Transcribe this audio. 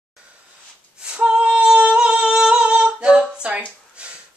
Fa. No, sorry.